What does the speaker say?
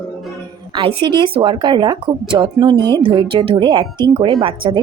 ICDS ওয়ার্কাররা খুব যত্ন নিয়ে ধৈর্য ধরে অ্যাক্টিং করে বাচ্চাদের।